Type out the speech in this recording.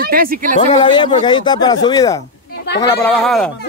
Póngala bien porque ahí está para subida. Póngala para la bajada.